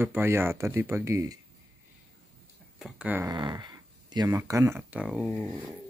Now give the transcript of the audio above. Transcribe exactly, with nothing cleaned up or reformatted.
Pepaya tadi pagi. Apakah dia makan atau